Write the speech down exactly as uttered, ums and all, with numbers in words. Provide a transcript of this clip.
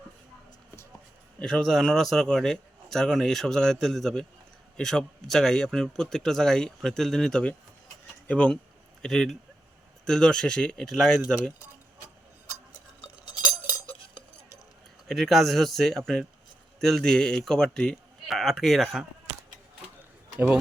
এসব জায়গায় নড়াচড়া করে, যার কারণে এইসব জায়গায় তেল দিতে হবে। এসব জায়গায় আপনি প্রত্যেকটা জায়গায় আপনার তেল দিয়ে নিতে হবে এবং এটি তেল দেওয়ার শেষে এটি লাগাই দিতে হবে। এটির কাজ হচ্ছে আপনার তেল দিয়ে এই কভারটি আটকিয়ে রাখা এবং।